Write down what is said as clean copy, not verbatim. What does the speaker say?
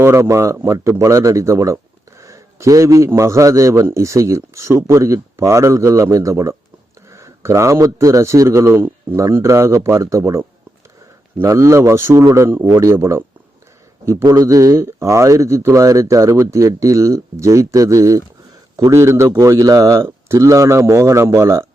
மனோரமா மற்றும் பலர் நடித்த படம். KV Mahadevan இசையில் சூப்பர் ஹிட் பாடல்கள் அமைந்த படம். கிராமத்து ரசிகர்களும் நன்றாக பார்த்த படம். நல்ல வசூலுடன் ஓடிய படம். இப்பொழுது 1968இல் ஜெயித்தது குடியிருந்த கோயிலா தில்லானா மோகனாம்பாளா.